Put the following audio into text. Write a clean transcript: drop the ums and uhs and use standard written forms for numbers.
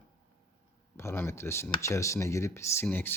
Parametresinin içerisine girip sin eksi.